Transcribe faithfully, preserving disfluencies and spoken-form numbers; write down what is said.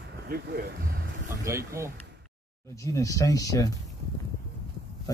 Dziękuję. Andrzejku. Rodziny, szczęście.